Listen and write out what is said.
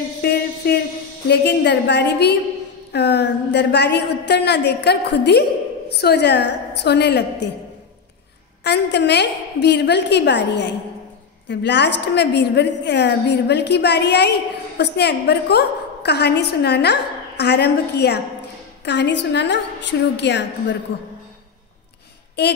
फिर, लेकिन दरबारी उत्तर न देकर खुद ही सोने लगते। अंत में बीरबल की बारी आई। जब लास्ट में बीरबल की बारी आई, उसने अकबर को कहानी सुनाना आरंभ किया, कहानी सुनाना शुरू किया अकबर को। एक।